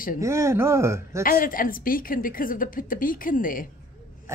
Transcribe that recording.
Yeah, no. And it's beacon because of the beacon there.